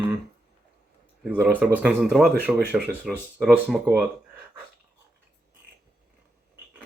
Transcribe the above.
Зараз треба сконцентруватися, щоб ще щось розсмакувати.